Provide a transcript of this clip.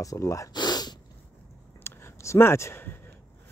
رسول الله. سمعت.